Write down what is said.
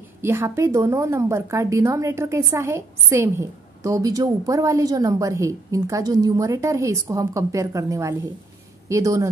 यहाँ पे दोनों नंबर का डिनोमिनेटर कैसा है, सेम है। तो अभी जो ऊपर वाले जो नंबर है इनका जो न्यूमरेटर है इसको हम कंपेयर करने वाले हैं। ये दोनों।